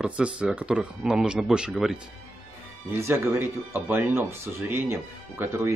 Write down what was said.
Процессы, о которых нам нужно больше говорить. Нельзя говорить о больном с ожирением, у которого